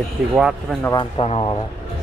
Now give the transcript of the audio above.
24,99.